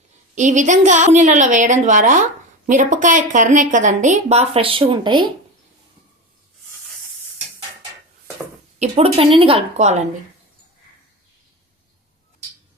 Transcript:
ఈ విధంగా నీళ్ళలో వేయడం ద్వారా మిరపకాయ కర్నే కదండి, బాగా ఫ్రెష్గా ఉంటాయి. ఇప్పుడు పిండిని కలుపుకోవాలండి.